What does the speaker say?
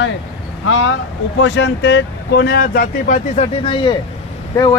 आहे. हा उपोषण ते कोण्या जातीपातीसाठी नाही आहे, ते.